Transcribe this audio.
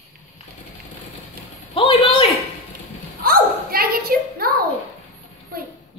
Holy moly! Oh, did I get you? No. Wait.